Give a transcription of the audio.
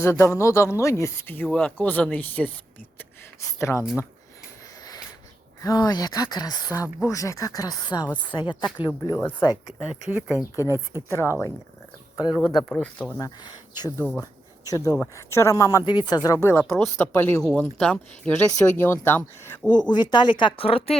Давно-давно не сплю, а козаний ще спить. Странно. Ой, яка краса, Боже, яка краса оце. Я так люблю оце квітень, кінець і травень. Природа просто вона чудова. Чудова. Вчора мама, дивіться, зробила просто полігон там. І вже сьогодні он там. У Віталіка кроти.